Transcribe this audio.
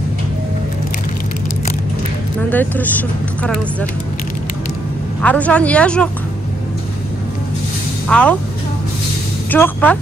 Мынандай түрі шығыпты, қараңыздар. Аружан, иә, жоқ? Ау? Жоқ па?